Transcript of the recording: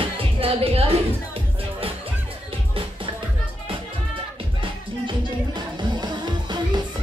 Grabe, grabe.